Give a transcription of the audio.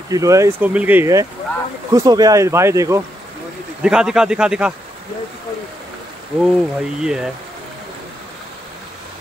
Kilo है, इसको मिल गई है, खुश हो गया है भाई। देखो, दिखा दिखा दिखा दिखा। ओ भाई ये है।